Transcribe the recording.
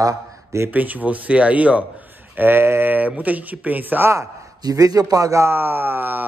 De repente você aí, ó, muita gente pensa, ah, de vez de eu pagar